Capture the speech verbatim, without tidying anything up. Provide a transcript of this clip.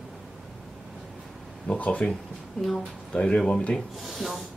No coughing? No. Diarrhea, vomiting? No.